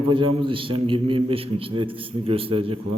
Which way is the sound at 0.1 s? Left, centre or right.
Centre.